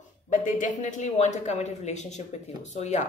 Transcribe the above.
But they definitely want a committed relationship with you. So yeah,